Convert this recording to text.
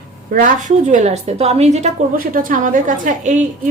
রাসু জুয়েলার্সে। তো আমি যেটা করব সেটা হচ্ছে আমাদের কাছে এই